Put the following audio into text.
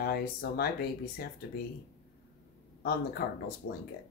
Guys, so my babies have to be on the Cardinals blanket.